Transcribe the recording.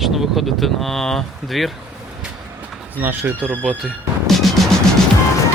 Виходити на двір з нашої то роботи.